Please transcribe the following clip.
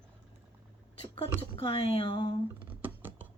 축하 축하해요.